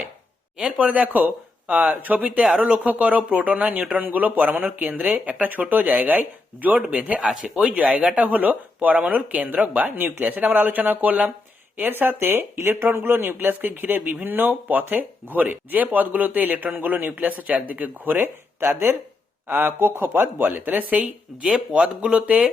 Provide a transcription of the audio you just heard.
এরপরে দেখো ছবিতে আরো লক্ষ্য করো, প্রোটন আর নিউট্রনগুলো পরমাণুর কেন্দ্রে একটা ছোট জায়গায় জোট বেঁধে আছে। ওই জায়গাটা হলো পরমাণুর কেন্দ্রক বা নিউক্লিয়াস, এটা আমরা আলোচনা করলাম। এর সাথে ইলেকট্রনগুলো নিউক্লিয়াসকে ঘিরে বিভিন্ন পথে ঘোরে। যে পথগুলোতে ইলেকট্রনগুলো নিউক্লিয়াসের চারদিকে ঘোরে তাদের কক্ষপথ বলে। তাহলে সেই যে পথগুলোতে